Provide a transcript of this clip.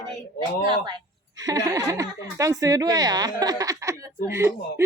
ได้เสื้อไป ต้องซื้อด้วยเหรอ ซุ่มน้องบอก